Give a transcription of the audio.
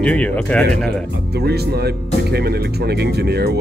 Do you? Okay, I didn't know that. The reason I became an electronic engineer